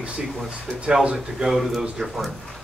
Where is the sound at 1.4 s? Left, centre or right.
Centre.